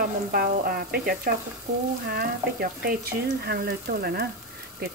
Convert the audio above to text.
Mình bao bây giờ cho cú ha, bây giờ cây chứ hàng lời tôi là nó.